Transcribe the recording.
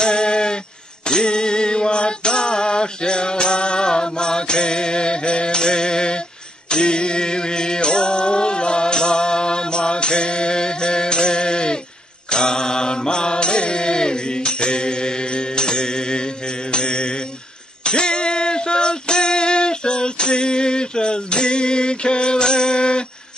Iwatashtelama kehele, Iwi olala kehele, Kanmalevi kehele. Jesus, Jesus, Jesus, Mikele.